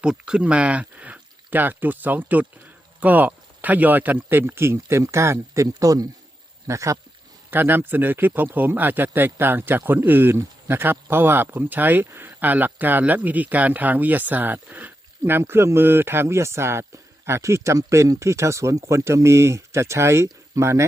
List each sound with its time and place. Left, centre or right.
0.0 s speech: centre; by 5.6 s right
5.6 s speech: right
7.5 s speech: right